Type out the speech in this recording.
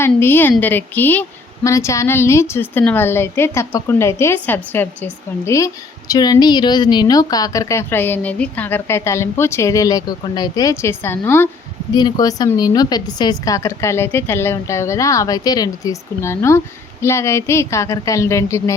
అండి అందరికీ. మన ఛానల్ని చూస్తున్న వాళ్ళైతే తప్పకుండా అయితే సబ్స్క్రైబ్ చేసుకోండి. చూడండి, ఈరోజు నేను కాకరకాయ ఫ్రై అనేది కాకరకాయ తాలింపు చేదే లేకోకుండా అయితే చేశాను. దీనికోసం నేను పెద్ద సైజు కాకరకాయలు అయితే తెల్లగా ఉంటాయి కదా, అవైతే రెండు తీసుకున్నాను. ఇలాగైతే ఈ కాకరకాయలు రెండింటిని.